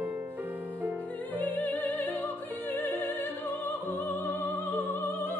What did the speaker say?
Io chiedo.